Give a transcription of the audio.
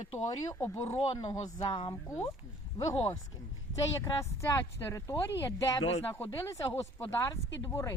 Територію оборонного замку Виговських. Це якраз ця територія, де ви знаходилися господарські двори.